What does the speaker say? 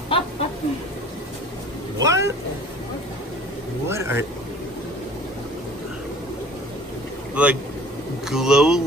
What? What are... Like, glow.